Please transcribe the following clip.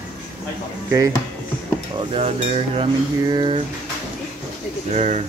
Okay. All the other ramen here. There.